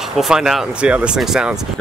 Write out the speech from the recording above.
We'll find out and see how this thing sounds.